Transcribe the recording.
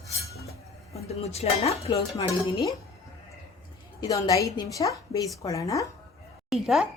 ಒಂದು ಮುಚ್ಚಳನ ಕ್ಲೋಸ್ ಮಾಡಿದ್ದೀನಿ. ಇದೊಂದು 5 ನಿಮಿಷ ಬೇಯಿಸ್ಕೊಳ್ಳೋಣ. ಈಗ.